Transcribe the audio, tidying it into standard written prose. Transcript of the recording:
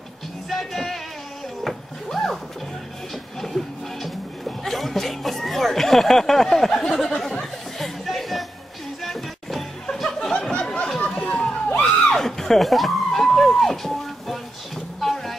Don't take this part.